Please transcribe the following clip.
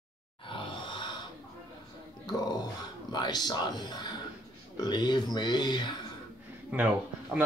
Go, my son. Leave me. No, I'm not.